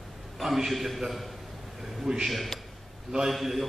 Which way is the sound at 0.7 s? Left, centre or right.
Centre.